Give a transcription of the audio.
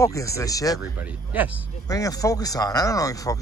Focus this shit. Everybody. Yes. What are you gonna focus on? I don't know what you focus.